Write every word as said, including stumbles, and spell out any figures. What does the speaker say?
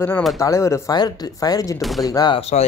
நம்ம தலைவர் fire fire engine இருக்குது பார்த்தீங்களா? ஸோ அதை.